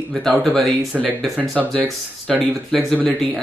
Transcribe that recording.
Without a worry, select different subjects, study with flexibility,